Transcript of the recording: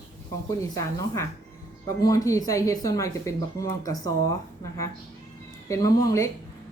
ของคนอีสานเนาะค่ะ บักม่วงที่ใส่เฮ็ดส่วนมากจะเป็นบักม่วงกระซอนะคะ เป็นมะม่วงเล็ก